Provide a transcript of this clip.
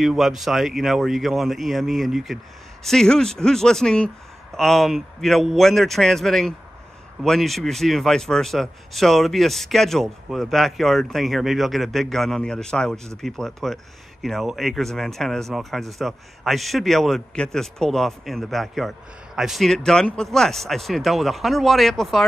Website, you know, where you go on the EME and you could see who's listening, you know, when they're transmitting, when you should be receiving, vice versa. So it'll be a scheduled with a backyard thing here. Maybe I'll get a big gun on the other side, which is the people that put, you know, acres of antennas and all kinds of stuff. I should be able to get this pulled off in the backyard. I've seen it done with less. I've seen it done with a 100-watt amplifier.